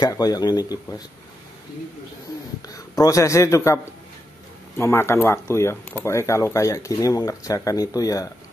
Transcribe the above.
Gak koyok ngene iki, Bos. Prosesnya cukup memakan waktu ya. Pokoknya kalau kayak gini mengerjakan itu ya.